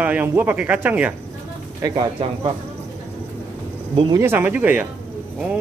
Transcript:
Yang buah pakai kacang ya? Kacang, Pak. Bumbunya sama juga ya? Oh.